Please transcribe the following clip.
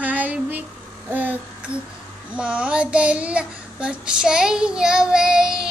கல்விக்கு மாதல்ல வச்சையவை.